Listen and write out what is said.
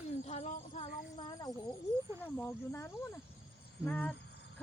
ถ้าลองมานะโอ้โหอู้คุณน่ะหมอกอยู่นานู่นน่ะ นา